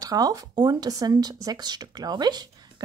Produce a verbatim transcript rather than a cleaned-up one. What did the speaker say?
Drauf und es sind sechs Stück, glaube ich.